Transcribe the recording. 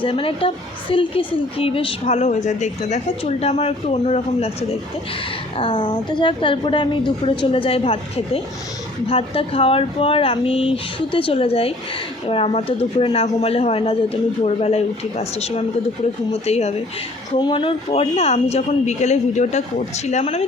যায়, মানে একটা সিল্কি সিল্কি বেশ ভালো হয়ে যায় দেখতে। দেখো চুলটা আমার একটু অন্যরকম লাগছে দেখতে। তো যাক, তারপরে আমি দুপুরে চলে যাই ভাত খেতে। ভাতটা খাওয়ার পর আমি শুতে চলে যাই। এবার আমার তো দুপুরে না ঘুমালে হয় না, যেহেতু আমি ভোরবেলায় উঠি 5টার সময়, আমাকে দুপুরে ঘুমোতেই হবে। ঘুমানোর পর না আমি যখন বিকেলে ভিডিওটা করছিলাম, মানে আমি